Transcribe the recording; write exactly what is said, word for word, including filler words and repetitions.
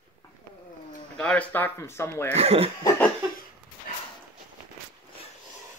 I gotta start from somewhere.